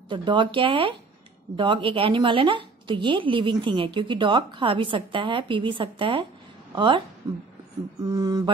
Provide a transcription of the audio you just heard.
तो डॉग क्या है? डॉग एक एनिमल है ना, तो ये लिविंग थिंग है, क्योंकि डॉग खा भी सकता है, पी भी सकता है और।